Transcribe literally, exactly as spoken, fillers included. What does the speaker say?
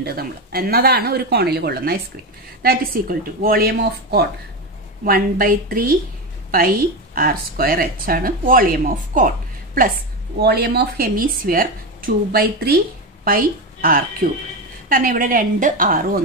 നമ്മൾ എന്നതാണ് ഒരു കോണിൽ കൊള്ളുന്ന ice cream. That is equal to volume of cone one by three pi r square h ആണ് volume of cone, plus volume of hemisphere two by three pi r cube. കാരണം ഇവിടെ രണ്ട് ആറും.